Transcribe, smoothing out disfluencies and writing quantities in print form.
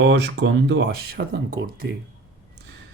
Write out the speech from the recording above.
রস গন্ধ আস্বাদন করতে।